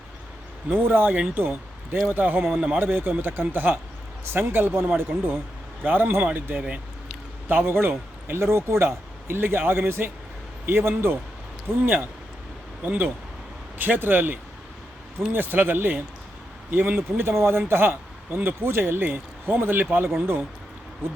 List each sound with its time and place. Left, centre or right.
0.7 s a man's voice: right
1.4 s a sound: right
2.0 s a man's voice: right